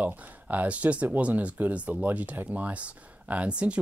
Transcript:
It's just it wasn't as good as the Logitech mice. And since you